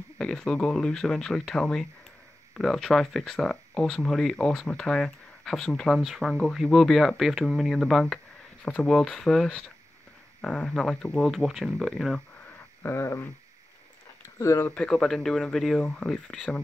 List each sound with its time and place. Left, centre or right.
0.2 s speech: centre
11.2 s speech: centre
12.4 s a sound: left
14.4 s speech: left
14.9 s speech: centre